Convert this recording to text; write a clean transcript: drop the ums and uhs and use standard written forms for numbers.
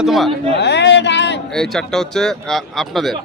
তোমার এই চারটা হচ্ছে আপনাদের।